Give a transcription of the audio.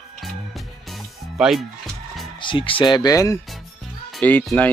5, 6, 7, 8, 9,